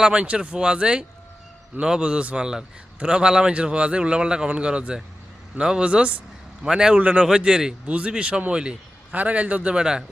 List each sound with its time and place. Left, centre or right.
0.0 s a man's voice: centre
6.7 s a man's voice: centre
7.9 s a man's voice: right